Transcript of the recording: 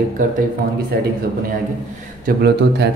Click करते ही phone की settings open आएगी। जो ब्लूटूथ है।